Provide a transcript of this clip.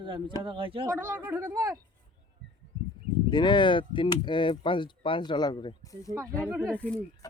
দিনে 3-5 ডলার করে।